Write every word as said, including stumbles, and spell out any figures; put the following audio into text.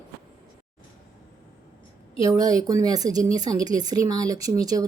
एवढं ऐकून व्यासजींनी सांगितले, श्री महालक्ष्मीचे.